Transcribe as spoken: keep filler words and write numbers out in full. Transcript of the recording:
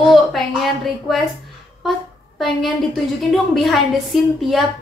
Pengen request, Pat, pengen ditunjukin dong behind the scene tiap.